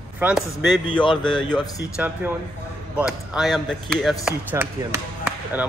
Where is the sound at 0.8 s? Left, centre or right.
Centre.